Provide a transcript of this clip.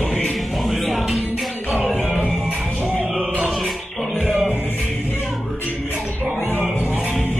Pump it up. Show me love, chick. Pump it up. Let me see what you working with. Let me see.